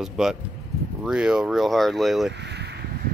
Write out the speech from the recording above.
But real, real hard lately.